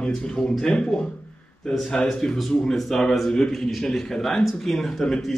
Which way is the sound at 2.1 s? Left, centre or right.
Centre.